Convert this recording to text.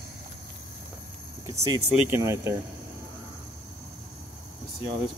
You can see it's leaking right there. You see all this?